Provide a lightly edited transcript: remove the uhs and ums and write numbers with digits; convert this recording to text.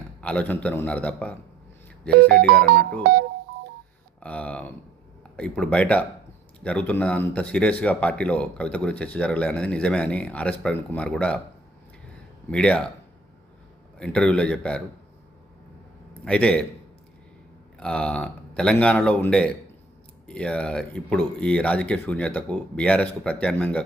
ఆలోచనతోనే ఉన్నారు తప్ప, జగదీష్ రెడ్డి గారు అన్నట్టు ఇప్పుడు బయట జరుగుతున్న అంత సీరియస్గా పార్టీలో కవిత గురించి చర్చ జరగలే అనేది నిజమే అని ఆర్ఎస్ ప్రవీణ్ కుమార్ కూడా మీడియా ఇంటర్వ్యూలో చెప్పారు. అయితే తెలంగాణలో ఉండే ఇప్పుడు ఈ రాజకీయ శూన్యతకు బీఆర్ఎస్కు ప్రత్యామ్నాయంగా.